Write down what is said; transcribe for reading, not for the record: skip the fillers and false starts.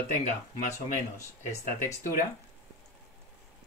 Tenga más o menos esta textura.